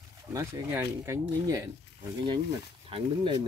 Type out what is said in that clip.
Nó sẽ ra những cánh nhánh nhện, còn cái nhánh mà thẳng đứng lên.